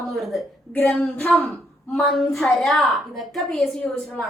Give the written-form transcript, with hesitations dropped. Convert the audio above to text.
വരുത്. ഗ്രന്ഥം, മന്ഥര, ഇതൊക്കെ PSC ചോദിച്ചിട്ടുള്ളതാണ്.